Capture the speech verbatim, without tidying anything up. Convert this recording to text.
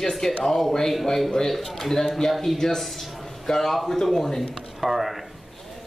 Just get, oh, wait, wait, wait. Did I, yep, he just got off with a warning. All right.